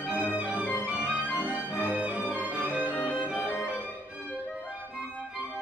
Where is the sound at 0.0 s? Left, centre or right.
Right.